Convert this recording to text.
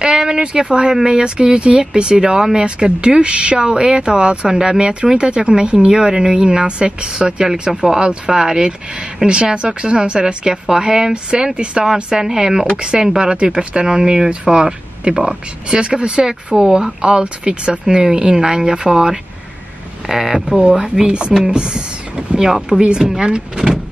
Men nu ska jag få hem mig. Jag ska ju till Jeppis idag, men jag ska duscha och äta och allt sånt där. Men jag tror inte att jag kommer hinna göra det nu innan 6 så att jag liksom får allt färdigt. Men det känns också som så att jag ska få hem, sen till stan, sen hem och sen bara typ efter någon minut far tillbaks. Så jag ska försöka få allt fixat nu innan jag far på visningen.